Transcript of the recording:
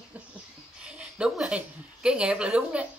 Đúng rồi, cái nghiệp là đúng đấy.